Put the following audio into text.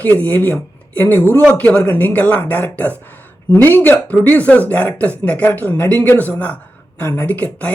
AVM, என்னை உருவாக்கியவர்கள் நீங்கள்லாம் directors. நீங்கள் ப்ரொடியூசர்ஸ், டேரக்டர்ஸ் இந்த கேரக்டரில் நடிங்கன்னு சொன்னால் நான் நடிக்க.